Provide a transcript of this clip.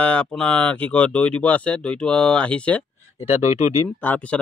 আপোনাৰ কি কয়, দৈ দিব আছে, দৈটো আহিছে, এতিয়া দৈটো দিম। তাৰপিছত।